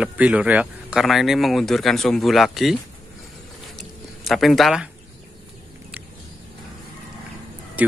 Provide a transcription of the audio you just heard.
Lebih lur ya, karena ini mengundurkan sumbu lagi. Tapi entahlah. Di